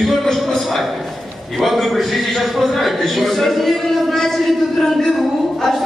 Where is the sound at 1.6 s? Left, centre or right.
Centre.